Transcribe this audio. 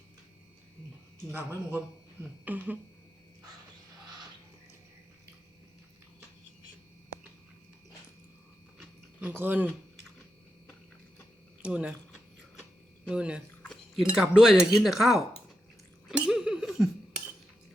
กินผักไหมมงคล มงคล นู่นนะ นู่นนะ กินกลับด้วยอย่ากินแต่ข้าว